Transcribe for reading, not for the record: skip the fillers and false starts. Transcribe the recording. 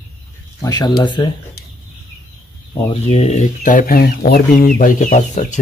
माशाल्लाह से। और ये एक टाइप है, और भी भाई के पास अच्छे।